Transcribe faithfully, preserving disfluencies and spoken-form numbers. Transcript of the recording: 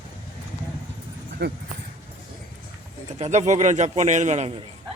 ఇంత పెద్ద ప్రోగ్రాం చెప్పకుండా ఏంది మేడం మీరు?